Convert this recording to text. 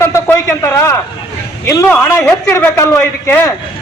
ಅಂತ ಕೊಯ್ಕೆಂತಾರ. ಇನ್ನೂ ಹಣ ಹೆಚ್ಚಿರ್ಬೇಕಲ್ವ ಇದಕ್ಕೆ?